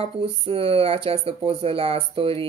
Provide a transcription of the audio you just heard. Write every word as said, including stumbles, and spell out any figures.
A pus uh, această poză la story.